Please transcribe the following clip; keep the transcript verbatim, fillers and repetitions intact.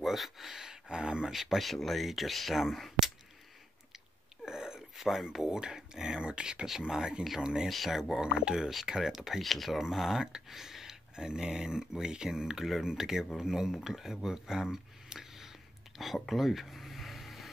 With. Um, it's basically just um, uh, foam board, and we'll just put some markings on there. So what I'm going to do is cut out the pieces that are marked, and then we can glue them together with normal with um, hot glue.